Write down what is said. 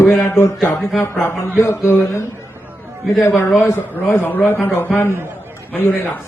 เวลาโดนจับนี่ค่าปรับมันเยอะเกินนะ ไม่ได้ว่าร้อยร้อย 200 1,000 2,000 มันอยู่ในหลัก